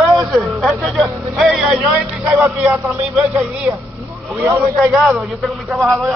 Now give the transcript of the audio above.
Veces. Es que yo salgo aquí hasta 1000 veces al día. Porque yo soy encargado, yo tengo mi trabajador.